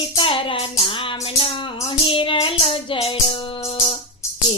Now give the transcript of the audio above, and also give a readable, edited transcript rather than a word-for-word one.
તારા નામનો હિરલો જડો.